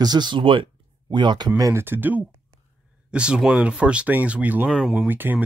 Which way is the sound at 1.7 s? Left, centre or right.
Right.